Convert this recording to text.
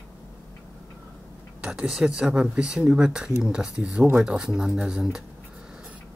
Das ist jetzt aber ein bisschen übertrieben, dass die so weit auseinander sind.